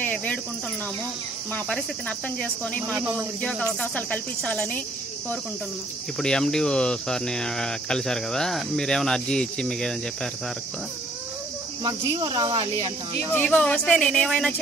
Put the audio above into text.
వేడుకుంటున్నాము. మా పరిస్థితిని అర్థం చేసుకొని మాకు ఉద్యోగ అవకాశాలు కల్పించాలని కోరుకుంటున్నాం. ఇప్పుడు ఎండిఓ సార్ని కలిశారు కదా, మీరు ఏమైనా అర్జీ ఇచ్చి మీకు ఏదైనా చెప్పారు సార్? మాకు జీవో రావాలి అంట. జీవో వస్తే నేనేమైనా.